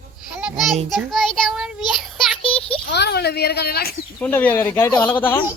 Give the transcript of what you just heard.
Hello guys, দেখো এটা আমার বিয়ে। আমার বলে বিয়ের গাড়ি রাখ। কোনটা বিয়ের গাড়ি? গাড়িটা ভালো কথা।